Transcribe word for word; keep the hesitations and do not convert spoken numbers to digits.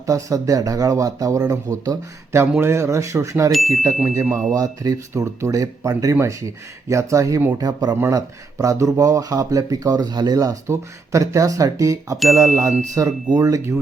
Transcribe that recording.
आता सध्या ढगाळ वातावरण होतं, त्यामुळे रस शोषणारे कीटक म्हणजे मावा, थ्रिप्स, तुडतुडे, पांढरी माशी याचाही मोठ्या प्रमाणात प्रादुर्भाव हा आपल्या पिकावर झालेला असतो. तर त्यासाठी आपल्याला लान्सर गोल्ड घेऊ.